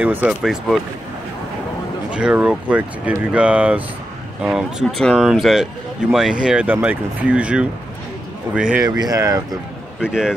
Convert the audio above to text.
Hey, what's up, Facebook? I'm here real quick to give you guys two terms that you might hear that might confuse you. Over here we have the big ass